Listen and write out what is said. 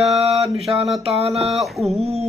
निशाना ताना।